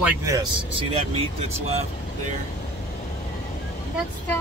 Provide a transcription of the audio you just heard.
Like this. See that meat that's left there? That's the